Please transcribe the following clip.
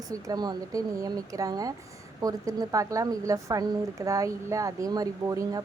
விக்ரம் வந்துட்டு நியமிக்கிறாங்க. பொறுத்திருந்து பார்க்கலாம், இதில் ஃபன் இருக்குதா இல்லை அதே மாதிரி போரிங்காக.